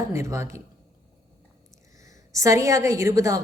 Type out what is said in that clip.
நிர்வாகி. சரியாக 20வது.